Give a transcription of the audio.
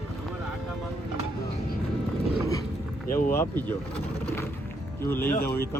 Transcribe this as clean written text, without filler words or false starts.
એવું આપી જો, કેવું લઈ જાવ એ.